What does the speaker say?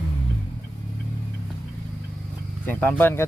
เสียงตอนเบิ้ลก็